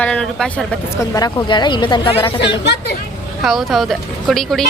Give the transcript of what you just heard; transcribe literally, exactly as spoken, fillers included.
ನೋಡ್ರಿಪ್ಪ, ಶರ್ಬತ್ ಇಸ್ಕೊಂಡ್ ಬರಕ್ ಹೋಗ್ಯಾಳ, ಇನ್ನೂ ತನಕ ಬರಾಕತ್ತಿಲ್ಲ. ಹೌದು ಹೌದು, ಕುಡಿ ಕುಡಿ.